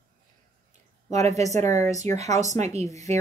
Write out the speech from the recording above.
A lot of visitors. Your house might be